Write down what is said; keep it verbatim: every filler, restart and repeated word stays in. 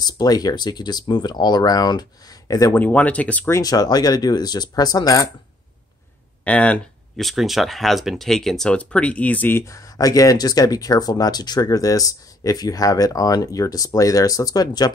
Display here. So you can just move it all around. And then when you want to take a screenshot, all you gotta do is just press on that and your screenshot has been taken. So it's pretty easy. Again, just gotta be careful not to trigger this if you have it on your display there. So let's go ahead and jump.